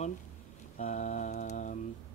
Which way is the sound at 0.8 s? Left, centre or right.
Left.